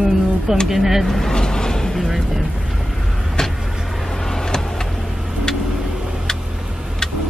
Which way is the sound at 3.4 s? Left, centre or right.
Left.